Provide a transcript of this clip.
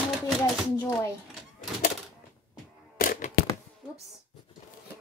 Hope you guys enjoy. Whoops.